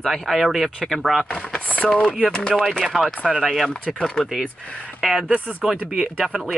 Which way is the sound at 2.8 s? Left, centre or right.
Centre.